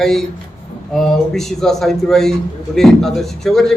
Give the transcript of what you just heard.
काही OBCचा सावित्रीबाई फुले आदर्श शिक्षक वगैरे जे.